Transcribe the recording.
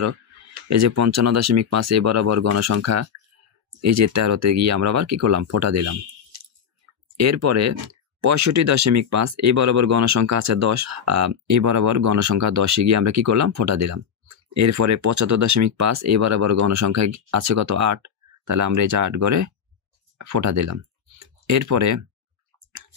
এই যে 55.5 এই বরাবর গণসংখ্যা এই যে 13-তে গিয়ে আমরা আবার কি করলাম, ফোঁটা দিলাম। এরপরে 65.5 এই বরাবর গণসংখ্যা আছে 10, এই বরাবর গণসংখ্যা 10-এ গিয়ে আমরা কি করলাম, ফোঁটা দিলাম। এরপরে 75.5 এই বরাবর গণসংখ্যা আছে কত, 8, তাহলে আমরা এই যে 8 করে ফোঁটা দিলাম। এরপরে